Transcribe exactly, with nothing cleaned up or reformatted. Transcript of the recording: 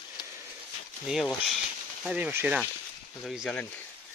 Nije loš. Ajde, imaš jedan od ovih zelenih.